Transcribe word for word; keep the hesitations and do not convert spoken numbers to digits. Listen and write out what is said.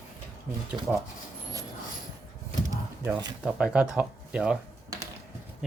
มีจุกออก เดี๋ยวต่อไปก็เทาะเดี๋ยว